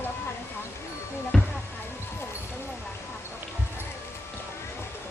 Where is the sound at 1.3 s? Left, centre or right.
Centre.